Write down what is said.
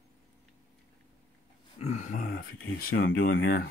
I don't know if you can see what I'm doing here.